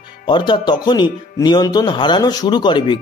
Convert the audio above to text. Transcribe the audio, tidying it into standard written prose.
অর্থাৎ তখনই নিয়ন্ত্রণ হারানো শুরু করে।